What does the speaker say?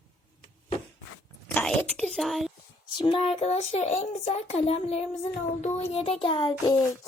Gayet güzel. Şimdi arkadaşlar, en güzel kalemlerimizin olduğu yere geldik.